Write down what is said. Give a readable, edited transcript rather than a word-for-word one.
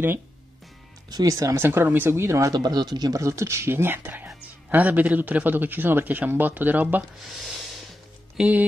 Su Instagram, se ancora non mi seguite, Leonardo barra sotto G barra sotto C. E niente ragazzi, andate a vedere tutte le foto che ci sono perché c'è un botto di roba. E